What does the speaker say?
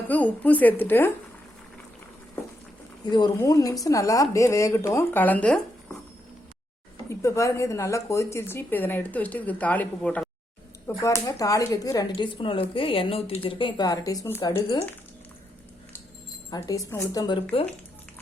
உப்பு சேர்த்துட்டு இது ஒரு 3 நிமிஷம் நல்லா அப்படியே வேகட்டும் கலந்து. இப்போ பாருங்கள், இது நல்லா கொதிச்சிருச்சு. இப்போ இதை நான் எடுத்து வச்சுட்டு இதுக்கு தாளிப்பு போட்டலாம். இப்போ பாருங்கள், தாளிக்கிறதுக்கு 2 டீஸ்பூன் அளவுக்கு எண்ணெய் ஊற்றி வச்சுருக்கேன். இப்போ அரை டீஸ்பூன் கடுகு, அரை டீஸ்பூன் உளுத்தம்பருப்பு,